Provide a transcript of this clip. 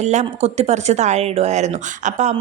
എല്ലാം കൊത്തിപ്പറിച്ച് താഴെ ഇടുമായിരുന്നു. അപ്പോൾ.